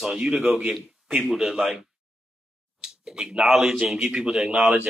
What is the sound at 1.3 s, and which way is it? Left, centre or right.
Speech, centre.